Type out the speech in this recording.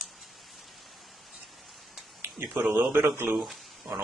You put a little bit of glue on